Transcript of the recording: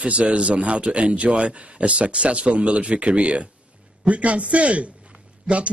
Officers on how to enjoy a successful military career. We can say that.